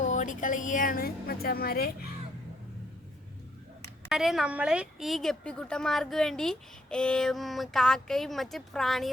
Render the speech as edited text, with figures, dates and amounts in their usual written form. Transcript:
ഓടിക്കളിക്കുകയാണ് മച്ചാന്മാരെ. നമ്മൾ ഈ ഗപ്പിക്കുട്ടന്മാർക്ക് വേണ്ടി കാക്കയും മറ്റ് പ്രാണികളും.